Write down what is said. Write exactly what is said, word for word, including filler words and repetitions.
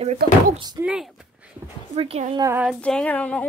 There we go. Oh, snap. Freaking, uh, dang, I don't know.